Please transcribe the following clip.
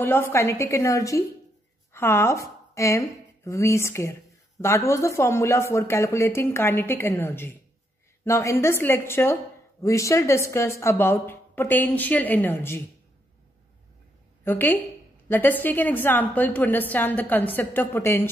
Formula of kinetic energy, half mv square. That was the formula for calculating kinetic energy. Now in this lecture, we shall discuss about potential energy. Okay, let us take an example to understand the concept of potential.